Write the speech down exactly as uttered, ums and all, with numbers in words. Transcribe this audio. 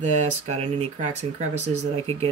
This, got in any cracks and crevices that I could get.